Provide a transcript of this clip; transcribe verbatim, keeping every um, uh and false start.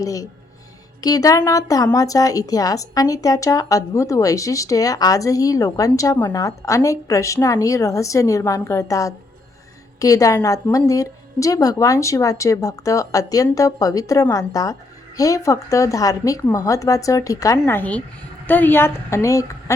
केदारनाथ धामाचा इतिहास आणि त्याच्या अद्भुत वैशिष्ट्ये आजही लोकांच्या मनात अनेक प्रश्न आणि रहस्य निर्माण करतात. केदारनाथ मंदिर, जे भगवान शिवाचे भक्त अत्यंत पवित्र मानतात, हे फक्त धार्मिक महत्त्वाचं ठिकाण नाही, तर यात अनेक.